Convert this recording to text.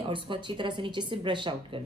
और उसको अच्छी तरह से नीचे से ब्रश आउट कर।